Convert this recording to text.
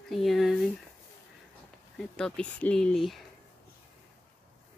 Ayan. Ito, peace lily.